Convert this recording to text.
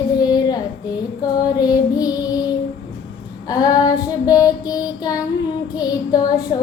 রাতে করে ভিড়। আসবে কি কাঙ্ক্ষিত।